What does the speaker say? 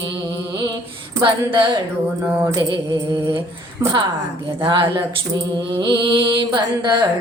ಬಂದಳು ನೋಡೆ, ಭಾಗ್ಯದ ಲಕ್ಷ್ಮೀ ಬಂದಳು.